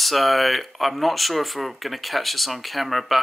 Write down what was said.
So I'm not sure if we're going to catch this on camera, but